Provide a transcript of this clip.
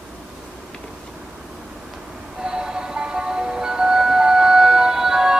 (no speech)